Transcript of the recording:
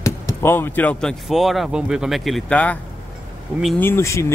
Vamos tirar o tanque fora, vamos ver como é que ele tá. O menino chinês.